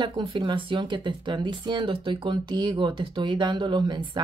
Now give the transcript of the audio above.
La confirmación que te están diciendo: estoy contigo, te estoy dando los mensajes.